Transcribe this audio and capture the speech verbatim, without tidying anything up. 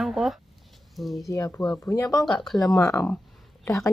Kok. Ini si abu-abunya apa nggak gelem maem. Udah.